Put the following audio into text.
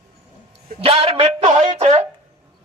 যার মৃত্যু হয়েছে।